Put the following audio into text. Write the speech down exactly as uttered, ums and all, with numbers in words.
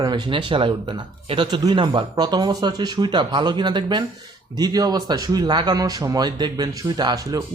মেশিনে সেলাই উঠবে না। এটা হচ্ছে দুই নাম্বার। প্রথম অবস্থা হচ্ছে সুইটা ভালো কিনা দেখবেন। দ্বিতীয় অবস্থায় সুই লাগানোর সময় দেখবেন সুইটা আসলে।